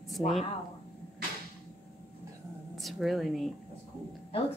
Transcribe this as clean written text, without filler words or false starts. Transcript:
It's neat. Wow. It's really neat. That's cool. It looks